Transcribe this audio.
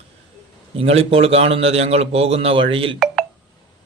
നിങ്ങളിപ്പോൾ കാണുന്നത് ഞങ്ങൾ പോകുന്ന വഴിയിൽ.